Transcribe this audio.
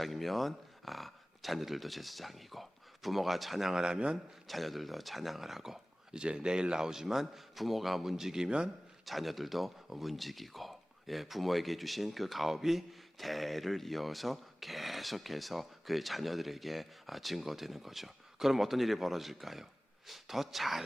제사장이면 자녀들도 제사장이고, 부모가 찬양을 하면 자녀들도 찬양을 하고, 이제 내일 나오지만 부모가 문지기면 자녀들도 문지기고, 예, 부모에게 주신 그 가업이 대를 이어서 계속해서 그 자녀들에게 증거되는 거죠. 그럼 어떤 일이 벌어질까요? 더 잘.